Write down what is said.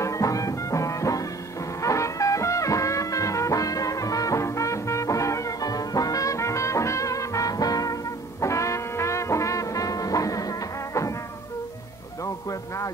Well, don't quit now.